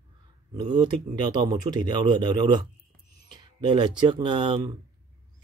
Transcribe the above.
Nữ thích đeo to một chút thì đeo được, đều đeo được. Đây là chiếc.